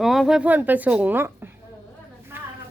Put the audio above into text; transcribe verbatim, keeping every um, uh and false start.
อ๋อเพื่อนเพื่อนไปส่งเนาะ